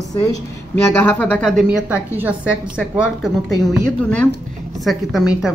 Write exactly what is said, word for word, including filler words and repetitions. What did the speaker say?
Vocês. Minha garrafa da academia tá aqui já século, século, porque eu não tenho ido, né? Isso aqui também tá.